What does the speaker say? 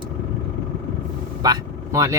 ไปฮอดแล้ว